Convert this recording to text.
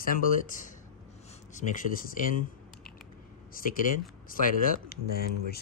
Assemble it. Just make sure this is in. Stick it in, slide it up, and then we're just